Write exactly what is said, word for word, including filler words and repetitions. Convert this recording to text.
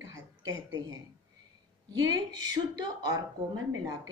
कहते हैं। ये शुद्ध और कोमल मिला।